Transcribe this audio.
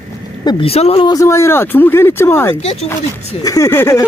বিশাল ভালোবাসে ভাই, এরা চুমু খেয়ে নিচ্ছে ভাই। কে চুমু দিচ্ছে?